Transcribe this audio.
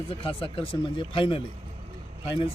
खास आकर्षण म्हणजे फायनल आहे. फायनल.